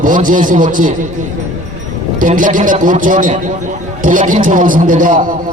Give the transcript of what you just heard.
భోంచేసి వచ్చి టెంట్ల కింద కూర్చొని తిలకించవలసిందిగా.